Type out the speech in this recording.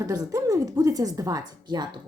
Коридор затемнень відбудеться з 25